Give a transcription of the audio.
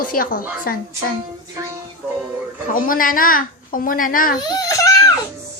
Si ako. San? San? Ako muna na. Ako muna na.